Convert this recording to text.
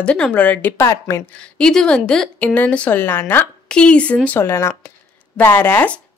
நம்மளோட டிபார்ட்மெண்ட். இது வந்து என்னன்னு சொல்லலாம்னா கீஸ்ன்னு சொல்லலாம். வேறஸ்.